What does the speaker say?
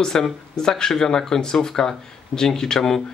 Zakrzywiona końcówka, dzięki czemu